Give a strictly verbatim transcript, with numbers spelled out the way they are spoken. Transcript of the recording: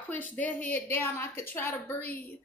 Push their head down, I could try to breathe.